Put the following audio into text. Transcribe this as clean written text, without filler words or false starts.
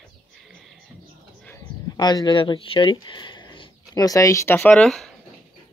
Azi le dat ochișorii. Ăsta a ieșit afară.